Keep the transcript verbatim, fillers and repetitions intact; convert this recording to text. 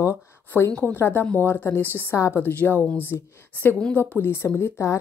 Foi encontrada morta neste sábado, dia onze. Segundo a Polícia Militar,